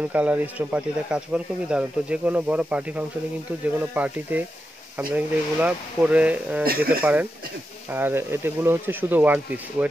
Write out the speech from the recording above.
Colour stone পাতিতে কাজ করা খুবই দারুণ। তো যে কোনো বড় পার্টি ফাংশনে কিন্তু যে কোনো পার্টিতে আপনারা কিন্তু এগুলা পরে যেতে পারেন। আর এটাগুলো হচ্ছে শুধু ওয়ান পিস।